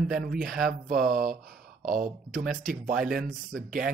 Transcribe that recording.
Then we have domestic violence, gang.